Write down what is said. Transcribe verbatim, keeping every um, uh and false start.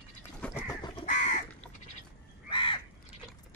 (no speech)